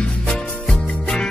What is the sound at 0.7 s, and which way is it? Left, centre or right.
Music, centre.